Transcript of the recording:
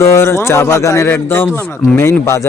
চা বাগানের একদম মেইন বাজার।